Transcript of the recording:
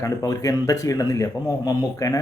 ഇപ്പോൾ അവർക്ക് എന്താ ചെയ്യണമെന്നില്ല. അപ്പോൾ മമ്മൂക്കനെ.